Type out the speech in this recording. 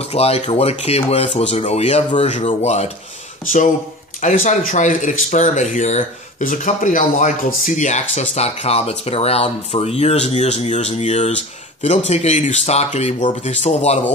Like or what it came with, was it an OEM version or what? So I decided to try an experiment here. There's a company online called cdaccess.com. It's been around for years and years and years and years. They don't take any new stock anymore, but they still have a lot of